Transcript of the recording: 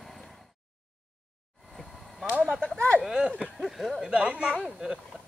මාව මතකද? එදා මං.